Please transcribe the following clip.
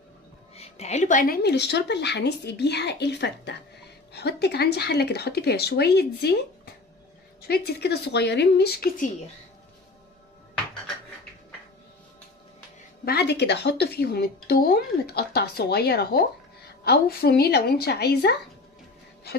تعالوا بقى نعمل الشوربة اللي هنسقي بيها الفته. حطك عندي حله كده، حطي فيها شوية زيت، شوية زيت كده صغيرين مش كتير. بعد كده أحط فيهم الثوم متقطع صغير اهو، أو فروميه لو انت عايزه.